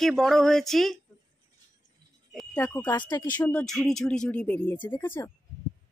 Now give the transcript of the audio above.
বড় হয়েছি। দেখো গাছটা কি সুন্দর ঝুড়ি ঝুড়ি ঝুড়ি বেরিয়েছে, দেখেছো?